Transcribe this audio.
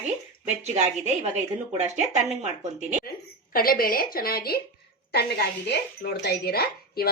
ಬೆಚ್ಚಗಾಗಿದೆ. ಇವಾಗ ಇದನ್ನು ಕೂಡ ಅಷ್ಟೇ ತಣ್ಣಗೆ ಮಾಡ್ಕೊಂತೀನಿ. ಕಡಲೆಬೇಳೆ ಚೆನ್ನಾಗಿ ತಣ್ಣಗಾಗಿದೆ, ನೋಡ್ತಾ ಇದ್ದೀರಾ. ಇವಾಗ.